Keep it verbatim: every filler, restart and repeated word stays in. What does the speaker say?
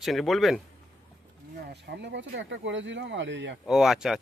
বলবেন? না, সামনে বছর একটা করেছিলাম আর এই একটা। ও আচ্ছা।